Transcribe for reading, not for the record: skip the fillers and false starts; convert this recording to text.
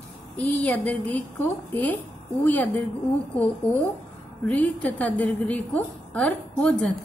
ई या दीर्घ ई को ए, उ या दीर्घ उ को ओ, री तथा दीर्घ री को अर हो जाता।